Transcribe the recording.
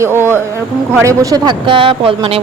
ও এরকম ঘরে বসে থাকা মানে।